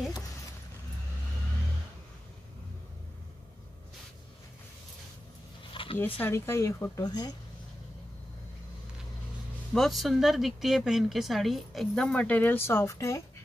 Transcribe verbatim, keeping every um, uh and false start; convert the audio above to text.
ये साड़ी का ये फोटो है। बहुत सुंदर दिखती है पहन के साड़ी, एकदम मटेरियल सॉफ्ट है।